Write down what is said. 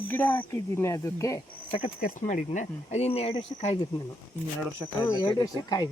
ಗಿಡ ಹಾಕಿದ್ದೀನಿ, ಅದಕ್ಕೆ ಸಖತ್ ಖರ್ಚು ಮಾಡಿದ್ನ. ಅದು ಇನ್ನು 2 ವರ್ಷ ಕಾಯ್ಬೇಕು ನಾನು. ಇನ್ನು 2 ವರ್ಷ. 2 ವರ್ಷ ಕಾಯ್ಬೇಕು.